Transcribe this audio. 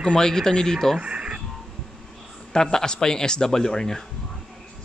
Kung makikita nyo dito, tataas pa yung SWR niya.